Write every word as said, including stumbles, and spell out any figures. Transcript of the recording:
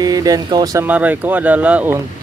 Denko sama Royco adalah untuk